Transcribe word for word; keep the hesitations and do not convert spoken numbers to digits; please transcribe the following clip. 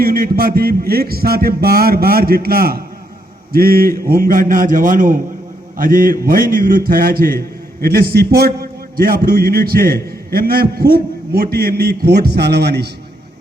યુનિટમાંથી એક સાથે બાર બાર જેટલા જે હોમગાર્ડના જવાનો આજે વય નિવૃત્ત થયા છે, એટલે સિપોટ જે આપણું યુનિટ છે એમને ખૂબ મોટી એમની ખોટ સાલવાની છે.